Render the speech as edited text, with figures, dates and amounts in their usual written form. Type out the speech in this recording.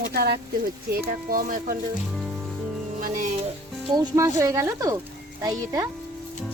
মোটা রাখতে হচ্ছে, এটা কম এখন, মানে পৌষ মাস হয়ে গেল তো, তাই এটা।